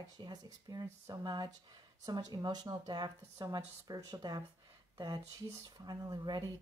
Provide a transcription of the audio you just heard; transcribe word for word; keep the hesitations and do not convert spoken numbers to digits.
She has experienced so much, so much emotional depth, so much spiritual depth, that she's finally ready.